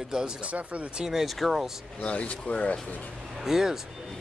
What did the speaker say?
Does, except for the teenage girls. No, he's queer, I think. He is.